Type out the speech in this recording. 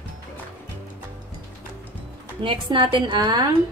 Next natin ang